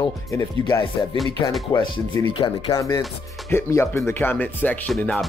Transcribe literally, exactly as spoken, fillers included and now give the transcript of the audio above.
And if you guys have any kind of questions, any kind of comments, hit me up in the comment section and I'll be